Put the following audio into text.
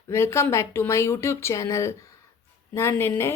Welcome back to my YouTube channel. ನಾನು ನಿನ್ನೆ.